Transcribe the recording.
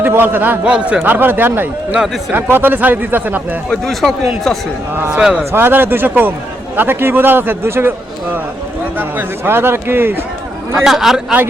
বলছে না? বলছে। তারপরে দেন নাই? না, দিচ্ছে। এখন কত ছাড়ি দিতেছেন আপনি? ওই 200 কম চাচ্ছে। 6000। 6000 200 কম, তাতে কি বোঝা যাচ্ছে? 200 6000 কি আর?